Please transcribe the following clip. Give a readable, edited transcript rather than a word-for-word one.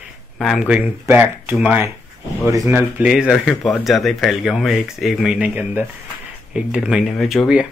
I am going back to my original place. अभी बहुत ज़्यादा ही फैल गया हूँ मैं एक महीने के अंदर, एक डेढ़ महीने में, जो भी है।